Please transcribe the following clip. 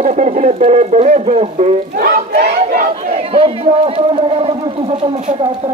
দলে দলে যোগ দে। যোগ দিয়ে 11 কোটি 340 টাকা।